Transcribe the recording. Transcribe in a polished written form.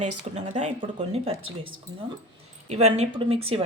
వేసుకున్నాం కదా, ఇప్పుడు కొన్ని పచ్చి వేసుకుందాం. ఇవన్నీ ఇప్పుడు మిక్సీ.